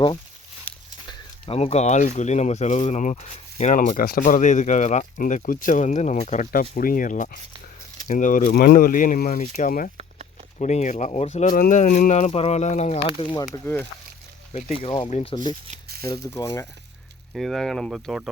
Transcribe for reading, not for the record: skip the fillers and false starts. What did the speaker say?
நமக்கும் ஆள் கூலி நம்ம செலவு நம்ம, ஏன்னா நம்ம கஷ்டப்படுறதே இதுக்காக தான். இந்த குச்சை வந்து நம்ம கரெக்டாக பிடுங்கிடலாம். எந்த ஒரு மண் வழியும் நம்ம நிற்காம பிடுங்கிடலாம். ஒரு சிலர் வந்து அது நின்னாலும் பரவாயில்ல, நாங்கள் ஆட்டுக்கு மாட்டுக்கு வெட்டிக்கிறோம் அப்படின்னு சொல்லி எடுத்துக்குவாங்க. இதுதாங்க நம்ம தோட்டம்.